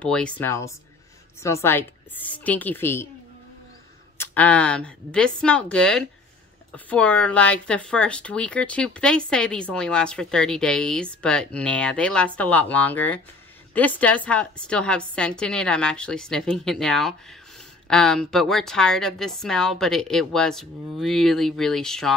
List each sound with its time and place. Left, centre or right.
0.0 s a woman's voice: centre
4.2 s speech: centre